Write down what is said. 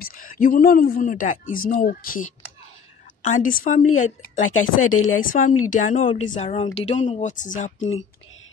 You will not even know that it's not okay. And his family, like I said earlier, his family, they are not always around. They don't know what is happening.